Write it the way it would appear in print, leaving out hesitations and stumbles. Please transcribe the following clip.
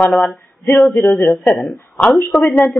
110007। Ayush COVID-19।